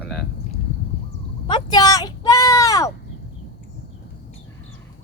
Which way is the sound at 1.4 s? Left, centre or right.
Centre.